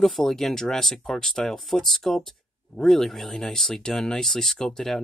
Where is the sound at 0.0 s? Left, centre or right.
Centre.